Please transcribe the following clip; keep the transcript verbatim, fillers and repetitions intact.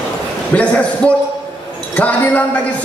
Bila saya sebut keadilan bagi